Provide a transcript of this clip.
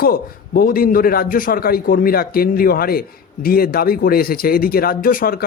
বহুদিন ধরে রাজ্য সরকারি কর্মীরা কেন্দ্রীয় হারে ডিএ দাবি করে এসেছে। এদিকে রাজ্য সরকার।